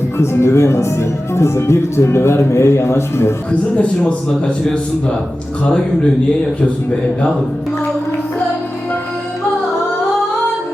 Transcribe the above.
Kızın üvey anası kızı bir türlü vermeye yanaşmıyor. Kızı kaçırmasına kaçırıyorsun da kara gümrüğü niye yakıyorsun be evladım? Olsa.